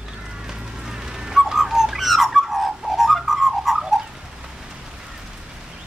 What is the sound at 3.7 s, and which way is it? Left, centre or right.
Bird, centre.